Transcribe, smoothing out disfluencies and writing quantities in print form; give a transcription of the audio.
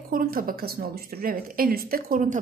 Korun tabakasını oluşturur. Evet, en üstte korun